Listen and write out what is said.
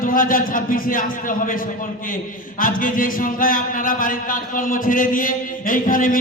2026-এ আসতে হবে সকলকে। আজকে যে সংখ্যায় আপনারা বাড়ির কাজকর্ম ছেড়ে দিয়ে এইখানে।